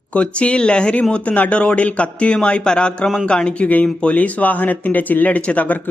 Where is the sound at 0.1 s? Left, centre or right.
Centre.